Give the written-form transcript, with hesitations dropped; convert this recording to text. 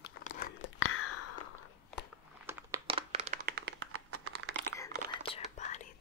And out. And let your body.